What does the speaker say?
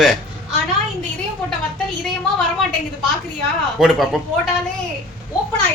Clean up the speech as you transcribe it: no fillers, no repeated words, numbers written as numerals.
ஆனா இந்த இதயம் போட்ட வத்தல் இதயமா வரமாட்டேங்குது, பாக்குறியா? போடு பாப்போம். போட்டாலே ஓபன்.